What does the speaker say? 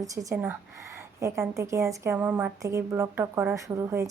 বলছি যে না, এখান থেকে আজকে আমার মাঠ থেকে ব্লগটা করা শুরু হয়েছে।